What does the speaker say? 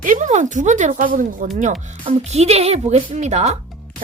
1분만 두 번째로 까보는 거거든요. 한번 기대해 보겠습니다.